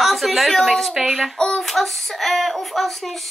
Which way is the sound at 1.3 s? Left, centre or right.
Centre.